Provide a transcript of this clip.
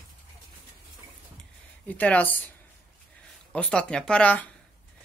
I teraz ostatnia para.